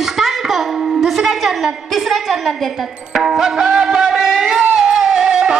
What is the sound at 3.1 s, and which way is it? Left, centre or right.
Music, centre.